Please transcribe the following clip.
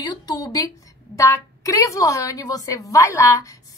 YouTube da Cris Lorrane, você vai lá,